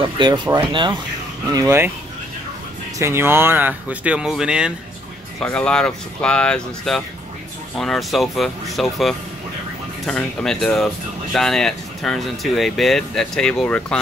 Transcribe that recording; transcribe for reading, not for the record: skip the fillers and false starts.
Up there for right now. Anyway, continue on. We're still moving in. So I got a lot of supplies and stuff on our sofa. Sofa turns, I mean the dinette turns into a bed. That table reclines.